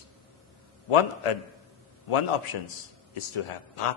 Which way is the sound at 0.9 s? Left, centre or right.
Left.